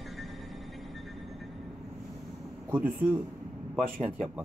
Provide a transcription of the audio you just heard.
Kudüs'ü başkent yapmak.